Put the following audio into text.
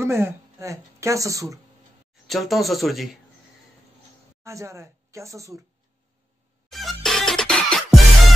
में है क्या ससुर? चलता हूँ ससुर जी। कहाँ जा रहा है क्या ससुर?